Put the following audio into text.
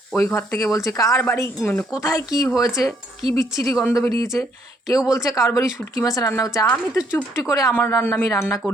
ওই ঘর থেকে বলছে কার বাড়ি, মানে কোথায় কী হয়েছে, কী বিচ্ছিরি গন্ধ বেরিয়েছে। কেউ বলছে কার বাড়ি শুটকি মাছ রান্না হচ্ছে। আমি তো চুপটি করে আমার রান্না আমি রান্না করি।